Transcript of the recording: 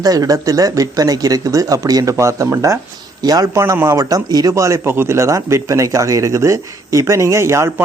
இடத்துல விற்பனைக்கு இருக்குது அப்படி என்று பார்த்தோம்னா யாழ்ப்பாணம் மாவட்டம் இருபாலை பகுதியில் தான் விற்பனைக்காக இருக்குது. இப்போ நீங்கள் யாழ்ப்பாண